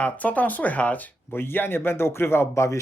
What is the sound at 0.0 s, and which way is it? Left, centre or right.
Speech, centre.